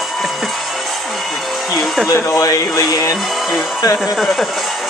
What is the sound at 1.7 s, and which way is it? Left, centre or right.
Speech, centre.